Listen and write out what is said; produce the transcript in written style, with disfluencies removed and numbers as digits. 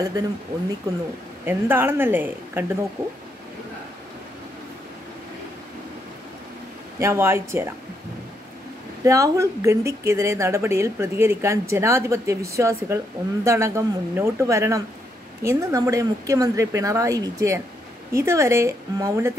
ഭരതനും ഒന്നിക്കുന്നു. എന്താണെന്നല്ലേ കണ്ടു നോക്കൂ. ഞാൻ വായിച്ചു തരാം. രാഹുൽ ഗാന്ധിക്കെതിരെ നടപടിയിൽ പ്രതികരിക്കാൻ ജനാധിപത്യ വിശ്വാസികൾ ഒന്നടങ്കം മുന്നോട്ട് വരണം എന്ന് നമ്മുടെ മുഖ്യമന്ത്രി പിണറായി വിജയൻ. ഇതുവരെ മൗനത്തിൽ.